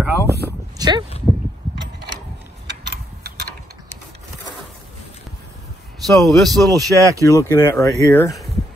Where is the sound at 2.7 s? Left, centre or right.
Right.